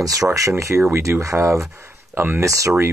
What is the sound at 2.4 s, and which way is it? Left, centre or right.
Speech, right.